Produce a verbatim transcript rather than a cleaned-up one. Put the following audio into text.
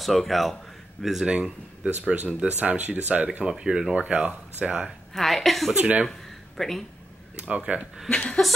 SoCal visiting this person. This time she decided to come up here to NorCal. Say hi. Hi. What's your name? Brittany. Okay.